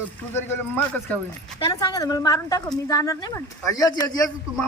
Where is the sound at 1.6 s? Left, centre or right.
Centre.